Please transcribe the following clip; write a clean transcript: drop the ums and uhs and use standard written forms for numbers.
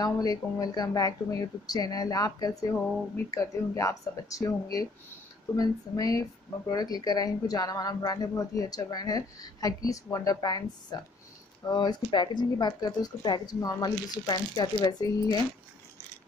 अस्सलाम, welcome back to my YouTube channel. आप कैसे हो? उम्मीद करती हूँ कि आप सब अच्छे होंगे। तो मैं प्रोडक्ट लेकर आई हूँ, जाना माना ब्रांड है, बहुत ही अच्छा ब्रांड है, Huggies wonder pants. इसकी पैकेजिंग की बात करते हैं, उसका पैकेजिंग नॉर्मली दूसरे पैंट्स की आती है वैसे ही है।